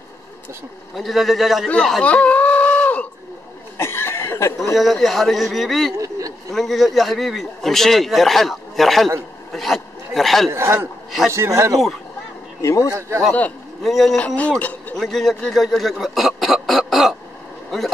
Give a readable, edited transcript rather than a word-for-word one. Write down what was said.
يا حبيبي يا حبيبي. يمشي، يرحل، يرحل. الحد. يرحل. يرحل. يموت. يموت؟ يموت.